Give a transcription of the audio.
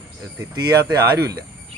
തെറ്റ് ചെയ്യാത്ത ആരുമില്ല.